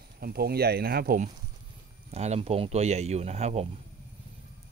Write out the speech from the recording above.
ลำโพงใหญ่นะครับผม ลำโพงตัวใหญ่อยู่นะครับผม